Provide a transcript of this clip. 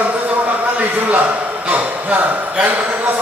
आमच्या जवळ टाकणार लेझिमला. हो. हा, बँड पथकला.